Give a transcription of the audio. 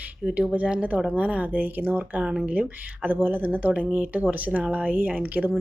YouTube channel തുടങ്ങാൻ ആഗ്രഹിക്കുന്നവർക്കാണെങ്കിലും അതുപോലെ തന്നെ തുടങ്ങിയിട്ട് കുറച്ച് നാളായി എനിക്കിത്.